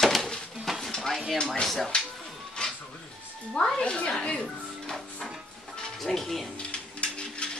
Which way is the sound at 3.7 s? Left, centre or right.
Left.